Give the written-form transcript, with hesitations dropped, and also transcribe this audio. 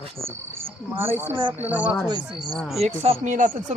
मारायचं नाही आपल्याला, वाचवायचं. एक साप मेला तर.